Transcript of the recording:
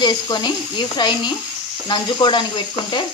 చేసుకొని ఈ ఫ్రైని నంజుకోవడానికి పెట్టుకుంటే.